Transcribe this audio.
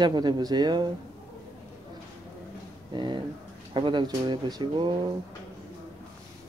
한번 해보세요. 네, 발바닥 쪽으로 해보시고.